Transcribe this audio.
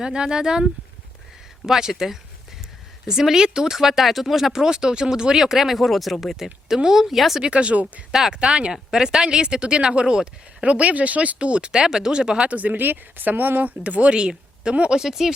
Да-да-да-дан. Бачите, землі тут хватає, тут можна просто в цьому дворі окремий город зробити. Тому я собі кажу: так, Таня, перестань лізти туди на город, роби вже щось тут. В тебе дуже багато землі в самому дворі. Тому ось оці.